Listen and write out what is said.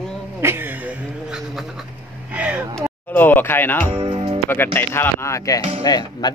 ဟယ်လို ခိုင်နော်။ ပကတိုက်ထားလာနော်။ ကဲ လဲ မ